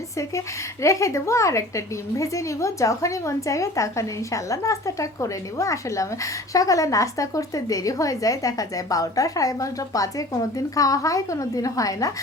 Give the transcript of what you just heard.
সেকে রেখে দেবো, আর একটা ডিম ভেজে নিব। যখনই মন চাইবে তখন ইনশাল্লাহ নাস্তাটা করে নিব। আসলে আমি সকালে নাস্তা করতে দেরি হয়ে যায়, দেখা যায় 12টা 12:30 5-এ কোনো দিন খাওয়া হয়, কোনো দিন হয় না।